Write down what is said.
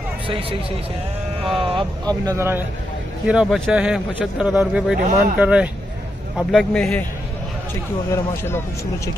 सही सही सही सही। हाँ, अब नज़र आया। हीरा बच्चा है, 75,000 रुपये भाई डिमांड कर रहे हैं। अबलग में है, चक्की वगैरह माशाल्लाह खूबसूरत चक्की।